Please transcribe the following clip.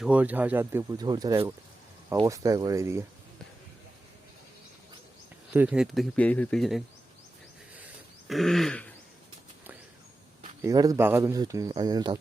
ঝোড় ঝাড় চারদিকে পুরো ঝোড় ঝাড় একবার অবস্থা একবার এইদিকে। তো এখানে একটু দেখি পেয়ে পেয়েছি নাকি। এবারে তো বাগান আমি।